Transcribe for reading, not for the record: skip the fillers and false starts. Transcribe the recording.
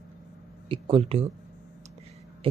equal to.